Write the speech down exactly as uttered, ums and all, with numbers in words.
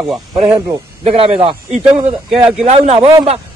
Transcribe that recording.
Agua, por ejemplo, de gravedad, y tengo que alquilar una bomba.